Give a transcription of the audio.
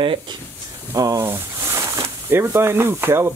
Everything new, caliper.